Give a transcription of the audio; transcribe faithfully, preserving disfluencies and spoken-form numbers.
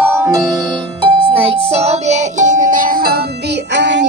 Mi. Znajdź sobie inne hobby, a nie.